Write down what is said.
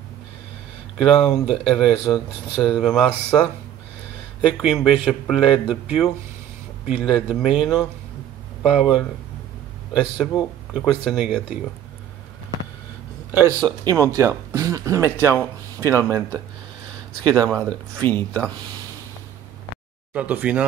Ground e reset sarebbe massa, e qui invece LED più, PLED meno, power SV, e questo è negativo. Adesso rimontiamo, mettiamo finalmente scheda madre finita. Stato finale.